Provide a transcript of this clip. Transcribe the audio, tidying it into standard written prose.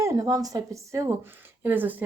Вам все під силу, і ви з усім.